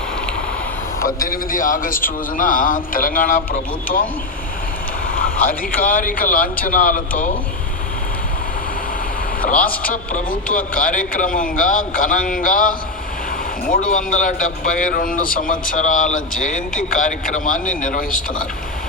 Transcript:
18 August రోజున తెలంగాణ ప్రభుత్వం అధికారిక లాంఛనాలతో రాష్ట్ర ప్రభుత్వ కార్యక్రమంగా ఘనంగా 372 సంవత్సరాల జయంతి కార్యక్రమాన్ని నిర్వహిస్తున్నారు.